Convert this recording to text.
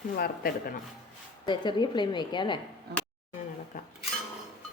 വറുത്തെടുക്കണം. ചെറിയ ഫ്ലെയിം വയ്ക്കാം അല്ലേ? അങ്ങനെ ഇളക്കാം.